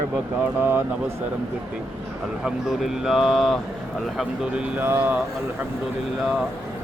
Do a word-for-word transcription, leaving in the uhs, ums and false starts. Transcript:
കാണാൻ അവസരം കിട്ടി. അൽഹംദുലില്ലാ, അൽഹംദുലില്ലാ, അൽഹംദുലില്ലാ.